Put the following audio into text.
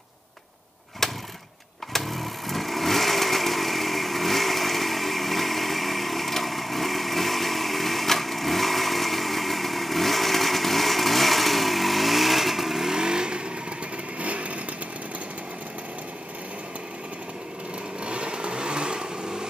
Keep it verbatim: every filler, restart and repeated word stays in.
(no speech)